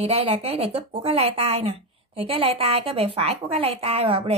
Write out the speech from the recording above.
Thì đây là cái đề cúp của cái lai tay nè. Thì cái lai tay, cái bề phải của cái lai tay và bề